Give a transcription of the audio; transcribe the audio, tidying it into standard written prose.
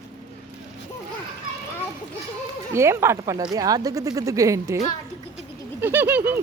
ఏం పాట పండు అది? ఆ దిగ్గు దిగ్గు దిగ్గు ఏంటి?